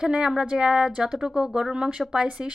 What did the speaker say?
এখানে আমরা যে যতটুকু গরুর মাংস পাইছি।